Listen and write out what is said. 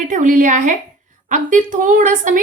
ठेवलेली आहे. अगदी थोडंसं मी.